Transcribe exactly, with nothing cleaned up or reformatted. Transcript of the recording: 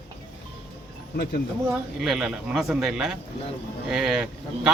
இல்லை இல்லை இல்லை, முனசந்தை இல்லை.